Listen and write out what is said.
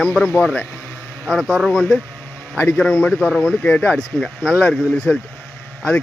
நம்பரும் போடுறேன். அவரை தொடர்பு கொண்டு அடிக்கிறவங்க மட்டும் தொடர்பு கொண்டு கேட்டு அடிச்சுக்குங்க. நல்லா இருக்குது ரிசல்ட். அது.